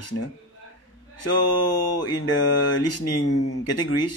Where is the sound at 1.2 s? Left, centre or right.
Left.